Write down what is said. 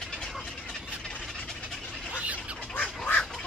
(no speech)